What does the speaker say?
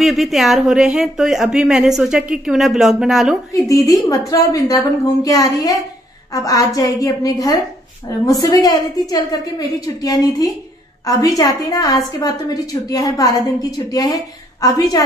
अभी तैयार हो रहे हैं, तो अभी मैंने सोचा कि क्यों ना ब्लॉग बना लूं। दीदी मथुरा और वृंदावन घूम के आ रही है, अब आज जाएगी अपने घर। मुझसे भी कह रही थी चल करके, मेरी छुट्टियां नहीं थी, अभी जाती ना, आज के बाद तो मेरी छुट्टियां हैं, 12 दिन की छुट्टियां हैं, अभी।